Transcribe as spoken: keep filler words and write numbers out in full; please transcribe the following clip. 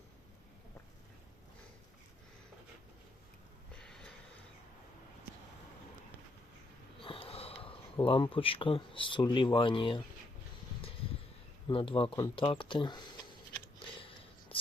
Лампочка Суліванія на два контакти.